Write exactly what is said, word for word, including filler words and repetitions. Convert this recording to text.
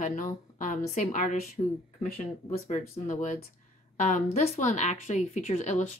Hudnall, um, the same artist who commissioned Whispers in the Woods. Um, this one actually features illust-